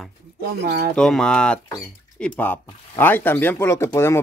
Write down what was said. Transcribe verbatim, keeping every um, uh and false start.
Tomate. Tomate y papa. Ay, también por lo que podemos